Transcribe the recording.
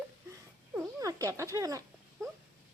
มาแกะนะเธอน่ะ